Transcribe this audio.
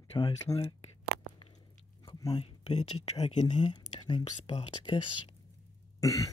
Guys, look. Got my bearded dragon here. His name's Spartacus.